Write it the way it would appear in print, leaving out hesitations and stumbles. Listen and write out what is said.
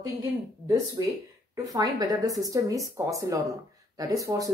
Think in this way to find whether the system is causal or not. That is, for